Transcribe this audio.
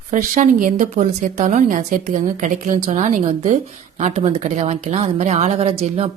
ஃப்ரெஷ்ஷாக நீங்கள் எந்த பொருள் சேர்த்தாலும் நீங்கள் அதை சேர்த்துக்கோங்க. கிடைக்கலன்னு சொன்னால் நீங்கள் வந்து நாட்டு மருந்து கடையில் வாங்கிக்கலாம். அது மாதிரி ஆலோவேரா ஜெல்லும்.